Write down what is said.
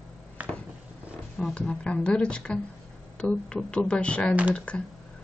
Вот она прям дырочка. Тут большая дырка.